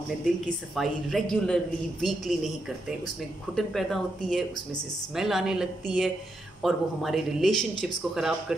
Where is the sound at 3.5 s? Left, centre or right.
Centre.